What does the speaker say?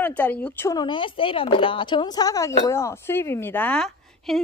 원짜리 6,000원에 세일합니다. 정사각이고요. 수입입니다.